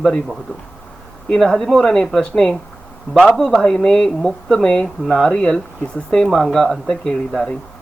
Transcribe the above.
ಬರೀಬಹುದು. ಇನ್ನು 13ನೇ ಪ್ರಶ್ನೆ, ಬಾಬುಭಾಯಿನೇ ಮುಫ್ತ್ ಮೇ ನಾರಿಯಲ್ ಕಿಸಸೆ ಮಾಂಗ ಅಂತ ಕೇಳಿದ್ದಾರೆ.